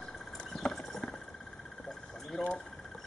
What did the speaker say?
Samiro.